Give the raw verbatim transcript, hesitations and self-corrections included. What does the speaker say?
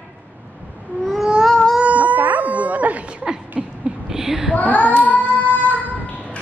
Nấu cá vừa tới.